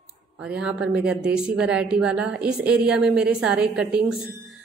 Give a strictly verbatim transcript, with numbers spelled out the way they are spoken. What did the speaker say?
और यहाँ पर मेरा देसी वैरायटी वाला, इस एरिया में मेरे सारे कटिंग्स।